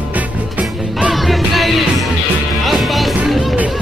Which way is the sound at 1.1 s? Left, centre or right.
Centre.